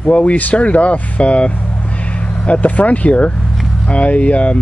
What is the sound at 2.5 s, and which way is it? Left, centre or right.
Speech, left.